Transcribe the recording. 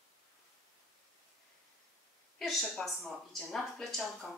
Pierwsze pasmo idzie nad plecionką,